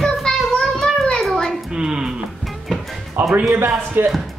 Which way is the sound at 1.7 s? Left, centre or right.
Centre.